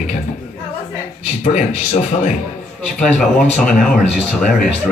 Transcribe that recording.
Weekend. She's brilliant. She's so funny. She plays about one song an hour and is just hilarious.